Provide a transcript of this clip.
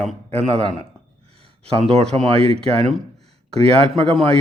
എന്നതാണ്. സന്തോഷമായിരിക്കാനും ക്രിയാത്മകമായി.